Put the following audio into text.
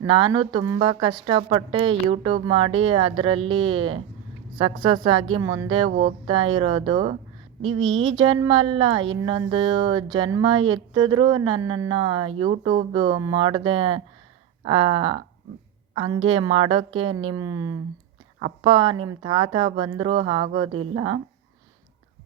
ನಾನು ತುಂಬ ಕಷ್ಟಪಟ್ಟೆ ಯೂಟ್ಯೂಬ್ ಮಾಡಿ ಅದರಲ್ಲಿ ಸಕ್ಸಸ್ ಆಗಿ ಮುಂದೆ ಹೋಗ್ತಾ ಇರೋದು. ನೀವು ಈ ಜನ್ಮ ಅಲ್ಲ, ಇನ್ನೊಂದು ಜನ್ಮ ಎತ್ತಿದ್ರೂ ನನ್ನನ್ನು ಯೂಟ್ಯೂಬ್ ಮಾಡದೆ ಹಂಗೆ ಮಾಡೋಕ್ಕೆ ನಿಮ್ಮ ಅಪ್ಪ ನಿಮ್ಮ ತಾತ ಬಂದರೂ ಆಗೋದಿಲ್ಲ.